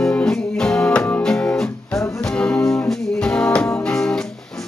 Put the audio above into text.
ही हो, अब तुम ही हो।